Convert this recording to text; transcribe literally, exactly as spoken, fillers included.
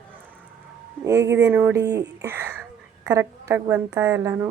ಹೇಗಿದೆ ನೋಡಿ, ಕರೆಕ್ಟಾಗಿ ಬಂತಾ ಎಲ್ಲನೂ.